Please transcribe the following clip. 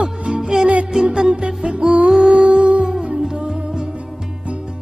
En este instante fecundo.